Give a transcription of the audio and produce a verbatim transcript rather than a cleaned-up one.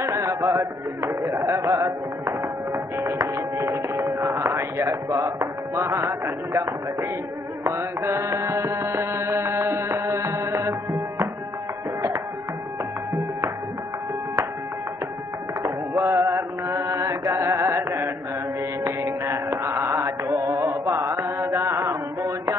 Ganapati Vinayaka Mahaganapati Maha. Suvarna Karana Vighna Rajopadambuja.